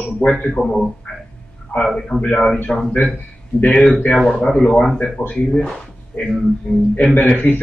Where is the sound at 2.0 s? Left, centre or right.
Centre.